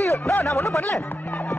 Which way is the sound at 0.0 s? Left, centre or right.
Left.